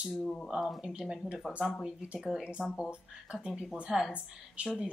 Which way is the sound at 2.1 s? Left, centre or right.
Centre.